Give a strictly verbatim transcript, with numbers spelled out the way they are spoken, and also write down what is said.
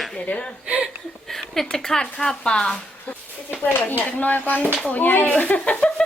เดี๋ยวเด้อ เพชรจะขาดค่าปลา ที่สิเปื่อยกว่า อีกจักหน่อยก่อนตัวใหญ่อยู่